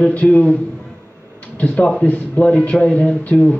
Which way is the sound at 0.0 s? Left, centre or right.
Left.